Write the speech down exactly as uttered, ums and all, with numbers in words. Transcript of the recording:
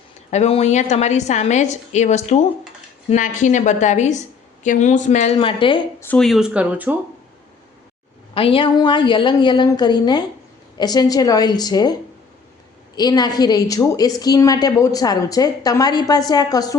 હવે હું અહીંયા તમારી સામે જ એ વસ્તુ નાખીને બતાવીશ કે હું સ્મેલ માટે શું યુઝ કરું છું. અહીંયા હું આ યલંગ યલંગ કરીને એસેન્શિયલ ઓઇલ છે એ નાખી રહી છું. એ સ્કીન માટે બહુ જ સારું છે. તમારી પાસે આ કશું.